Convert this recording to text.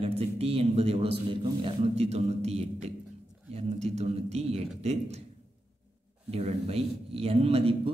அடுத்து டி என்பது எவ்வளோ சொல்லியிருக்கோம்? 298. 298 டிவைடட் பை என் மதிப்பு.